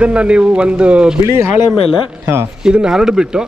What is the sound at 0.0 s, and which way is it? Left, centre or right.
A man's voice, right.